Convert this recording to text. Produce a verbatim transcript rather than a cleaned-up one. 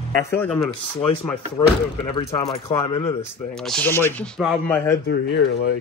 I feel like I'm gonna slice my throat open every time I climb into this thing. Like, 'cause I'm like bobbing my head through here. Like.